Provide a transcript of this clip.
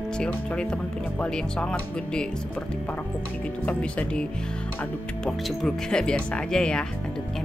Kecil, kecuali teman punya kuali yang sangat gede seperti para koki gitu kan bisa diaduk ceplok-ceplok biasa aja ya aduknya.